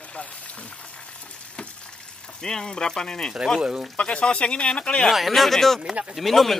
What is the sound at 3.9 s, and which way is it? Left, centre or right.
Speech, left.